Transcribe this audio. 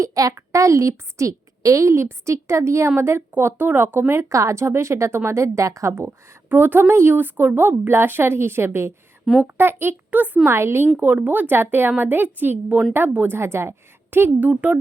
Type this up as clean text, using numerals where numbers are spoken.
একটা লিপস্টিক, এই লিপস্টিকটা দিয়ে আমাদের কত রকমের কাজ হবে সেটা তোমাদের দেখাবো। প্রথমে ইউজ করব ব্লাশার হিসেবে, মুখটা একটু স্মাইলিং করব যাতে আমাদের চিকবোনটা বোঝা যায়। ঠিক দুটো।